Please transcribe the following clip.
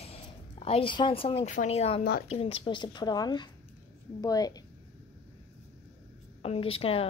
I just found something funny that I'm not even supposed to put on, but I'm just gonna.